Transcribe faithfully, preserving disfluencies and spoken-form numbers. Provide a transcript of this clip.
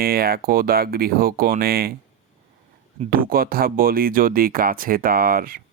একদা গৃহকোণে দুকথা বলি যদি কাছে তার।